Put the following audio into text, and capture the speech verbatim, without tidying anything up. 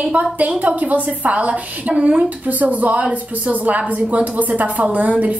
Atento ao que você fala, é muito pros seus olhos, pros seus lábios enquanto você tá falando, ele